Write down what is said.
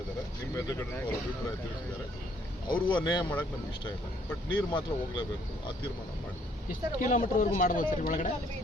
ಇದ್ದಾರೆ. ನಿಮ್ಮ ಎದುರುಗಡೆ ಅವರ ಅಭಿಪ್ರಾಯ ತಿಳಿಸಿದ್ದಾರೆ. ಅವ್ರಿಗೂ ಅನ್ಯಾಯ ಮಾಡಕ್ಕೆ ನಮ್ಗೆ ಇಷ್ಟ ಇಲ್ಲ. ಬಟ್ ನೀರು ಮಾತ್ರ ಹೋಗ್ಲೇಬೇಕು, ಆ ತೀರ್ಮಾನ ಮಾಡಿ. ಎಷ್ಟು ಕಿಲೋಮೀಟರ್ವರೆಗೂ ಮಾಡ್ಬೋದು ಸರ್ ಒಳಗಡೆ?